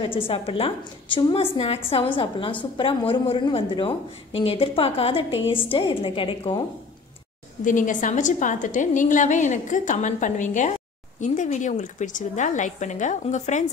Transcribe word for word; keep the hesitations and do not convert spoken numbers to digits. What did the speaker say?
வச்சு சாப்பிட்லாம், சும்மா ஸ்நாக்ஸாகவும் சாப்பிட்லாம். சூப்பராக மொறு மொறுன்னு வந்துடும். நீங்கள் எதிர்பார்க்காத டேஸ்ட்டு இதில் கிடைக்கும். இது நீங்கள் சமைச்சு பார்த்துட்டு நீங்களாவே எனக்கு கமெண்ட் பண்ணுவீங்க. இந்த வீடியோ உங்களுக்கு பிடிச்சிருந்தா லைக் பண்ணுங்கள். உங்கள் ஃப்ரெண்ட்ஸ்.